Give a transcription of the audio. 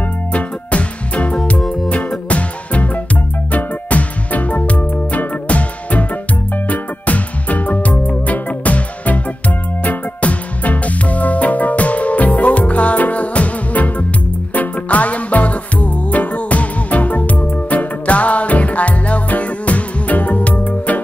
Oh, Carol, I am but a fool. Darling, I love you.